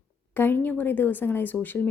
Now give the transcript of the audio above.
കഴിഞ്ഞ കുറേ ദിവസങ്ങളായി സോഷ്യൽ